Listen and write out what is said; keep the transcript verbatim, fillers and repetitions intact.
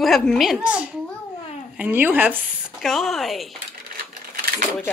You have mint. Blue one. And you have sky. So we got.